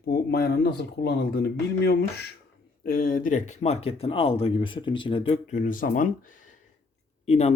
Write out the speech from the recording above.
Bu mayanın nasıl kullanıldığını bilmiyormuş. Direkt marketten aldığı gibi sütün içine döktüğünüz zaman inan.